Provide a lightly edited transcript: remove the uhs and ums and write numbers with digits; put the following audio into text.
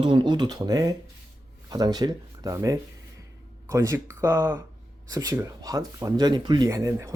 어두운 우드톤의 화장실, 그 다음에 건식과 습식을 완전히 분리해낸.